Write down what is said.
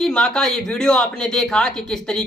माँ का ये वीडियो आपने देखा कि किस तरीके।